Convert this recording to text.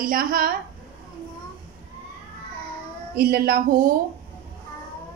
इलाहा इल्लल्लाहु।